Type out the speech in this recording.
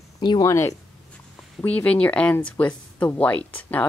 You want to weave in your ends with the white. Now,